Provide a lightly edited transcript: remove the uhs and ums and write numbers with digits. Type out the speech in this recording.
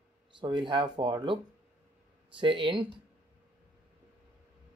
So we'll have for loop, say int.